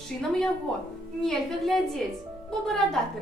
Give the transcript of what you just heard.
Мужчынам яго нельга глядзець, бо барада.